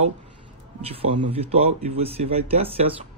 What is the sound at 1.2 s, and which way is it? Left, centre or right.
Speech, centre.